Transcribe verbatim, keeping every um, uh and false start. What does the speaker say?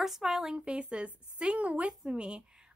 Smiling faces, sing with me.